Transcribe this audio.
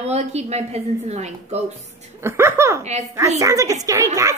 I will keep my peasants in line. Ghost. That sounds like a scary castle.